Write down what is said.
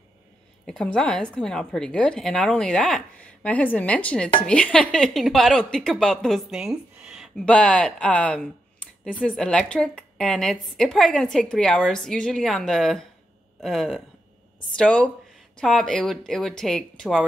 It comes on. It's coming out pretty good. And not only that, my husband mentioned it to me. You know, I don't think about those things, but this is electric, and it's probably going to take 3 hours. Usually on the stove top, it would take 2 hours.